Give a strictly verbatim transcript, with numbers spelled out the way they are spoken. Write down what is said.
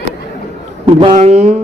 Bang.